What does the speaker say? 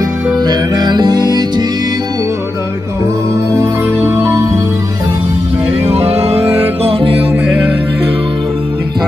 Mẹ là lý trí của đời con. Mẹ yêu ơi, con yêu mẹ nhiều. Nhưng.